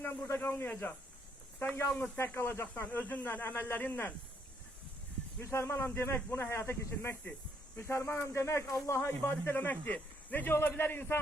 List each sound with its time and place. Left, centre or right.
0.0 s a man's voice: left
5.4 s speech: left
9.0 s a man's voice: left